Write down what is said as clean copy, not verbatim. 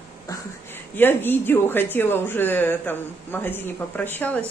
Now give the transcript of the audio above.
Я видео хотела уже там в магазине попрощалась.